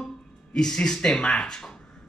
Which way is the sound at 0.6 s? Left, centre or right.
Centre.